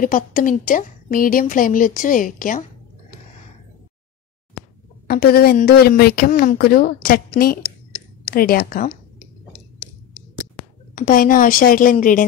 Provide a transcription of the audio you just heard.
ഒരു 10 minute medium ഫ്ലെയിമിൽ വെച്ച് വേവിക്കുക. അപ്പോൾ ഇത് വെന്ത് വരുമ്പോഴേക്കും നമുക്കൊരു ചട്നി റെഡിയാക്കാം. അപ്പോൾ അതിനാവശ്യമായിട്ടുള്ള ഇൻഗ്രീഡിയൻസ്.